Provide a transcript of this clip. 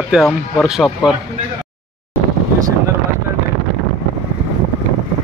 हम वर्कशॉप पर. ये सिन्नर बस स्टैंड है.